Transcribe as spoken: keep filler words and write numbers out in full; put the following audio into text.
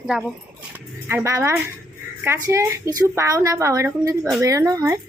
যাবো। আর বাবার কাছে কিছু পাও না পাও, এরকম যদি বেরোনো হয়।